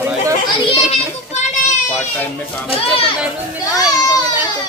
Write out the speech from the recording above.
Part time में काम। बच्चों को बैलून मिला है, इनको मिला है।